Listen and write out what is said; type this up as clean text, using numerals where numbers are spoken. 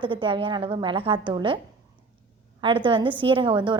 அதுக்கு தேவையான அளவு மிளகாத்தூள், அடுத்து வந்து சீரகம் வந்து ஒரு